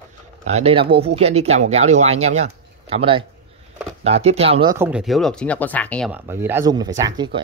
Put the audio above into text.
Đấy, đây là bộ phụ kiện đi kèm của cái áo điều hòa anh em nhá. Cắm vào đây. Và tiếp theo nữa không thể thiếu được chính là con sạc anh em ạ, bởi vì đã dùng thì phải sạc chứ.